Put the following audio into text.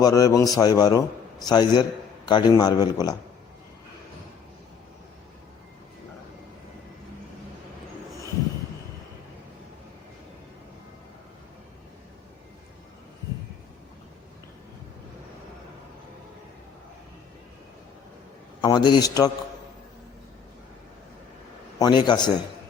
12 এবং 6-12 সাইজের কাটিং মার্বেলগুলা। আমাদের স্টক অনেক আছে।